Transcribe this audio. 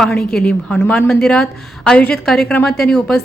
पाहणी केली. हनुमान मंदिरात आयोजित कार्यक्रमात त्यांनी उपस्थित.